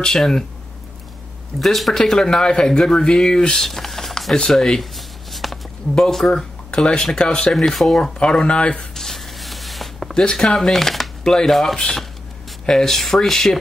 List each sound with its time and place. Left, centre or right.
0.0 s speech: centre
1.6 s speech: centre
4.9 s shuffling cards: centre
5.9 s speech: centre
8.2 s speech: centre
8.9 s a sound: centre
10.3 s speech: centre